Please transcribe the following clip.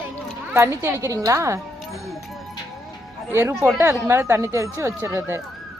தண்ணி தெளிக்கிறீங்களா? எரு போட்டு அதுக்கு மேலே தண்ணி தெளித்து வச்சிடுறது.